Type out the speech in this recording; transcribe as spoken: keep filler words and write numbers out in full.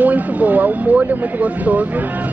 Muito boa, o molho muito gostoso.